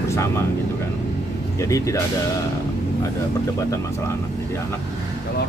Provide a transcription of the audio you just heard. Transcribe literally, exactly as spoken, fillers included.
Bersama gitu kan. Jadi tidak ada ada perdebatan masalah anak. Jadi anak.